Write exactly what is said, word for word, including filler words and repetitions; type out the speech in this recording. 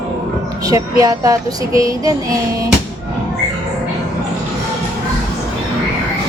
Chef yata to si Kayden eh.